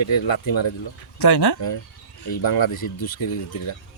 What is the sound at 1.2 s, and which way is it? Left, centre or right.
Speech, left.